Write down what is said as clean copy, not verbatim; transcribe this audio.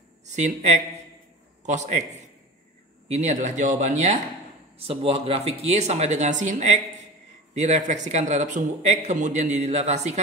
Sin X cos X. Ini adalah jawabannya. Sebuah grafik Y sama dengan sin X direfleksikan terhadap sumbu X, kemudian didilatasikan.